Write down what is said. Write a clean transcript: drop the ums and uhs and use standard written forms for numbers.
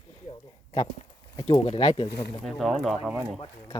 ครับไอ้โจก็ได้หลายเติบอยู่ครับพี่น้อง ในสองดอกครับว่านี่ ครับ